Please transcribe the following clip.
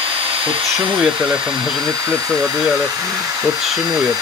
Podtrzymuję telefon, może nie tyle co ładuję, ale podtrzymuję.